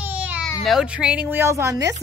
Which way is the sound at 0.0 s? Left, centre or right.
Right.